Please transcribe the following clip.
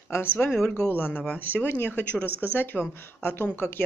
С вами Ольга Уланова. Сегодня я хочу рассказать вам о том, как я